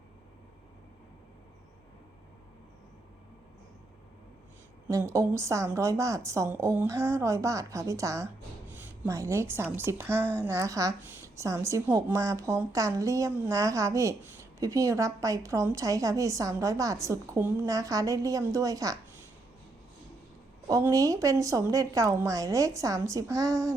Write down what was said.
1 องค์ 300 บาท 2 องค์ 500 บาทค่ะพี่จ๋า หมายเลข 35 นะคะ 36 มาพร้อมการเลี่ยมนะคะพี่ พี่ๆรับไปพร้อมใช้ค่ะพี่ 300 บาทสุดคุ้มนะคะ ได้เลี่ยมด้วยค่ะ องค์นี้เป็นสมเด็จเก่าหมายเลข 35